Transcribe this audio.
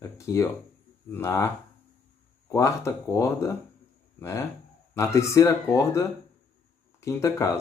Aqui, ó, na quarta corda, né? Na terceira corda, quinta casa.